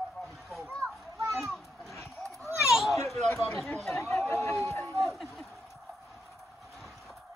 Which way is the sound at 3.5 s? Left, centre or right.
Centre.